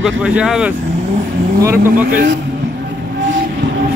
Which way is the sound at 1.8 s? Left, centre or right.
Right.